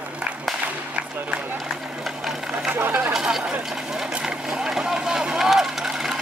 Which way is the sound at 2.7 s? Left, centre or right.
Right.